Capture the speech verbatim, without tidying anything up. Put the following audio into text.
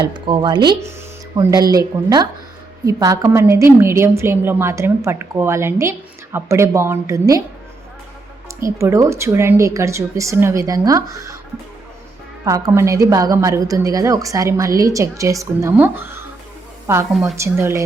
కలుపుకోవాలి ఉండలు లేకుండా. ఈ పాకం అనేది మీడియం ఫ్లేమ్లో మాత్రమే పట్టుకోవాలండి, అప్పుడే బాగుంటుంది. ఇప్పుడు చూడండి, ఇక్కడ చూపిస్తున్న విధంగా పాకం అనేది బాగా మరుగుతుంది కదా. ఒకసారి మళ్ళీ చెక్ చేసుకుందాము పాకం వచ్చిందో లేదో.